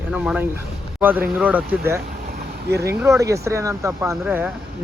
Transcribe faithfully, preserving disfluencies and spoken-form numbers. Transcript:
ಏನೋ ಮಾಡಂಗಿಲ್ಲ. ಅದು ರಿಂಗ್ ರೋಡ್ ಹತ್ತಿದ್ದೆ. ಈ ರಿಂಗ್ ರೋಡ್ಗೆ ಹೆಸರು ಏನಂತಪ್ಪ ಅಂದರೆ.